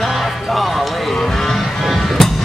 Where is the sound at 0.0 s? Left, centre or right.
Centre.